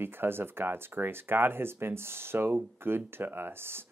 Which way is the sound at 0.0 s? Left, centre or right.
Right.